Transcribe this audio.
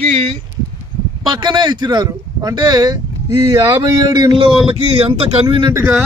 పక్కనే ఇచ్చినారు. అంటే ఈ 57 ఇండ్ల వాళ్ళకి ఎంత కన్వీనియంట్ గా.